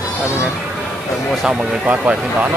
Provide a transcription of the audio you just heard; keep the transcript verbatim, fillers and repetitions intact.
Đây mọi người. Mua xong mọi người qua quầy thanh toán.